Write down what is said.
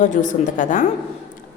Juice ఉంది కదా.